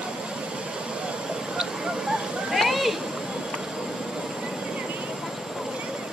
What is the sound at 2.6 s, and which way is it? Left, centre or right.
Cat, centre.